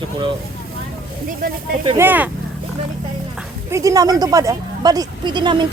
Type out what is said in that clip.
Hindi, balik tayo. Ne. Pwede namin to.